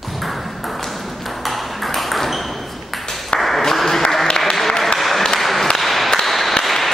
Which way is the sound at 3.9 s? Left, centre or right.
Centre.